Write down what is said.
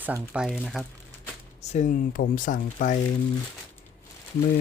สั่งไปนะครับ ซึ่งผมสั่งไป เมื่